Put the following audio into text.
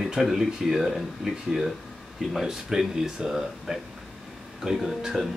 He tried to lick here and lick here, he might sprain his back because he's going to turn.